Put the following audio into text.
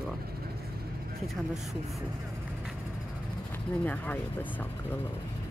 非常的舒服。那面还有个小阁楼。